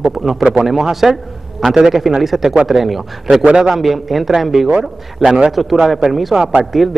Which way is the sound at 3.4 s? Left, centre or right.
Right.